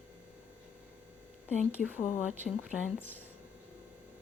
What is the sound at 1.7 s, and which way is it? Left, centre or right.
Speech, centre.